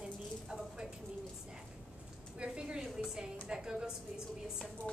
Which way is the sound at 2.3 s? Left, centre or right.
Centre.